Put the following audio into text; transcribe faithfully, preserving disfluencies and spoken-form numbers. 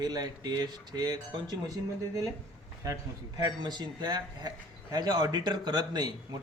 Fail आहे taste हे कोणची मशीनमध्ये दिले? Fat machine. Fat machine. त्या ह्या ह्या ज्या ऑडिटर करत नाही.